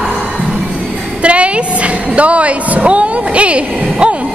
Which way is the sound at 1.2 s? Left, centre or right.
Right.